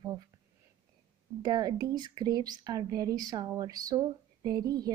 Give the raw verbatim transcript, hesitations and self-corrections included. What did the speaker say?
The, these grapes are very sour, so very.